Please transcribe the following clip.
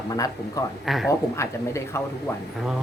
มานัดผมก่อน เพราะผมอาจจะไม่ได้เข้าทุกวัน อ๋อ